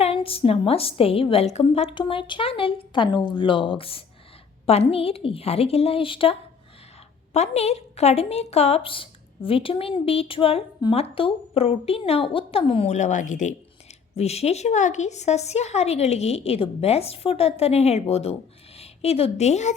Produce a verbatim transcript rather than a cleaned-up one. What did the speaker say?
Friends, ನಮಸ್ತೆ. Welcome back to my channel Tanu Vlogs. Paneer ಯಾರಿಗೆಲ್ಲ ಇಷ್ಟ? ಪನ್ನೀರ್ ಕಡಿಮೆ carbs, vitamin B twelve ಮತ್ತು ಪ್ರೋಟೀನ್ನ ಉತ್ತಮ ಮೂಲವಾಗಿದೆ. ವಿಶೇಷವಾಗಿ ಸಸ್ಯಾಹಾರಿಗಳಿಗೆ ಇದು ಬೆಸ್ಟ್ ಫುಡ್ ಅಂತಲೇ ಹೇಳ್ಬೋದು. ಇದು ದೇಹದ.